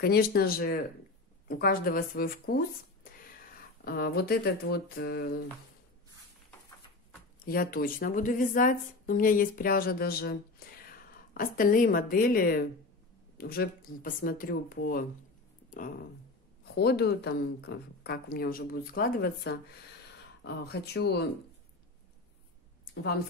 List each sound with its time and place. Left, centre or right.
0.0 s a woman's voice: left
7.3 s a woman's voice: left